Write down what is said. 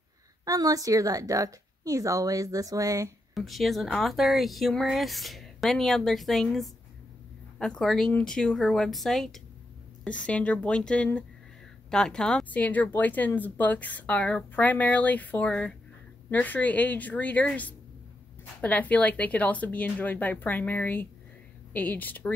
Unless you're that duck. He's always this way. She is an author, a humorist, many other things, according to her website, sandraboynton.com. Sandra Boynton's books are primarily for nursery-aged readers, but I feel like they could also be enjoyed by primary-aged